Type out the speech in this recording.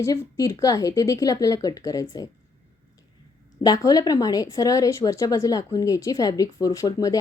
जे तिरकं आहे ते देखील आपल्याला कट करायचं आहे. दाखवल्याप्रमाणे सरळ रेष वरच्या बाजूला आखून घ्यायची. फॅब्रिक 4 फोल्डमध्ये.